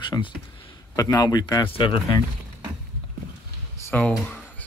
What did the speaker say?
But now we passed everything. So.